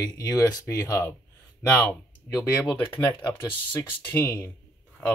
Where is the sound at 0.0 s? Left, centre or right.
Left.